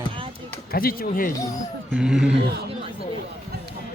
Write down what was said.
같이 쭉 해야지.